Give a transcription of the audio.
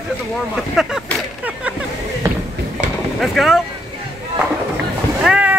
Just a warm up. Let's go. Hey!